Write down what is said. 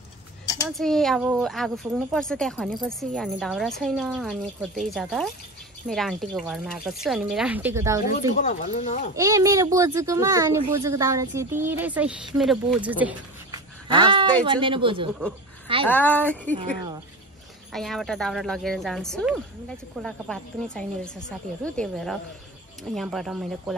म चाहिँ अब आगो फुक्नुपर्छ त्यहाँ खनेपछि, अनि दाउरा छैन, अनि खोज्दै जाँदा मेरो आन्टीको घरमा आएको छु। अनि मेरो आन्टीको दाउरा चाहिँ ए मेरो बोजूकोमा, अनि बोजूको दाउरा चाहिँ यति रहेछ। मेरो बोजू चाहिँ हाई भन्दैन बोजू, हाई। यहाँबाट दाउरा लगेर जान्छु। हामीलाई चाहिँ कोलाको पात पनि चाहिने रहेछ साथीहरू, त्यही भएर यहाँबाट मैले कोला।